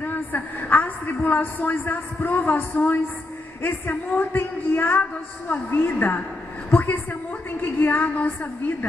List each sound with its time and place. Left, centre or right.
0.0 s a woman's voice: left
6.7 s a sound: left
7.8 s a woman's voice: left